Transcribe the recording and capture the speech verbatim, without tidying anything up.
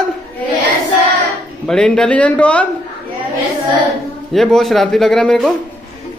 Yes sir. बड़े intelligent हो आप। Yes sir. ये बहुत शरारती लग रहा है मेरे को।